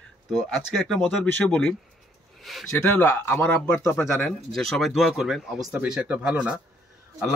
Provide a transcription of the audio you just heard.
তো আজকে একটা মজার বিষয় বলি, সেটা হলো আমার আব্বার তো আপনারা জানেন যে সবাই দোয়া করবেন, অবস্থা বেশি একটা ভালো না। আল্লাহ।